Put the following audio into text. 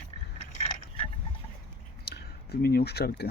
Wymienię uszczelkę.